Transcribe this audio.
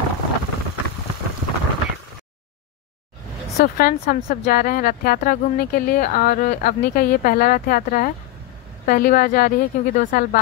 So friends, हम सब जा रहे हैं रथ यात्रा घूमने के लिए और अवनी का ये पहला रथ यात्रा है, पहली बार जा रही है क्योंकि 2 साल बाद।